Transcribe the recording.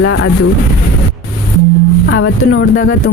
ಅದು. ಅವತ್ತು ನೋಡಿದಾಗ.